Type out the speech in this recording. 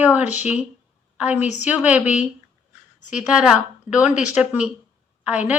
Harshi, I miss you baby. Sitara, don't disturb me. అయినా.